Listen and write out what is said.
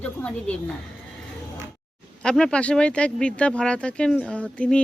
কুমারী দেবনাথ। আপনার পাশের বাড়িতে এক বৃদ্ধা ভাড়া থাকেন, তিনি।